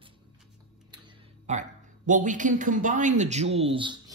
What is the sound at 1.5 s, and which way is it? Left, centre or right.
A man's voice, right.